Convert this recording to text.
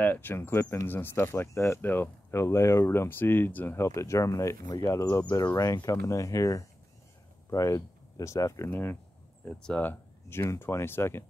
Thatch and clippings and stuff like that, they'll lay over them seeds and help it germinate. And we got a little bit of rain coming in here probably this afternoon. It's June 22nd.